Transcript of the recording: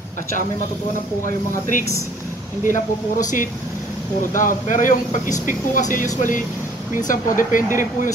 At saka may matutunan po kayo mga tricks. Hindi lang po puro sit, puro down. Pero yung pag-speak po kasi usually, minsan po depende rin po yung